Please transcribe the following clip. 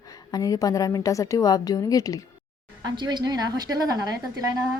आणि 15 मिनटासाठी वाफ देऊन घेतली. आमची वैष्णवी ना हॉस्टेलला जाणार आहे, तर तिला ना.